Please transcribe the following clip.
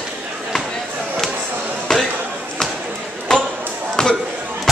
Ready? 1, 2.